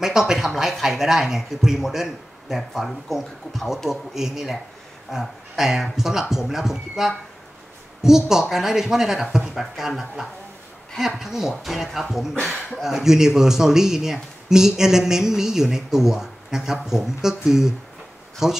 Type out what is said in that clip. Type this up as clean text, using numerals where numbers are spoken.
ไม่ต้องไปทำร้ายใครก็ได้ไง คือ pre-modern แบบฝ่าหลุนกงคือกูเผาตัวกูเองนี่แหละ แต่สำหรับผมแล้วผมคิดว่า ผู้ก่อการร้ายโดยเฉพาะในระดับปฏิบัติการหลักๆ แทบทั้งหมดเนี่ยนะครับผม universally เนี่ยมี element นี้อยู่ในตัวนะครับผมก็คือ เขา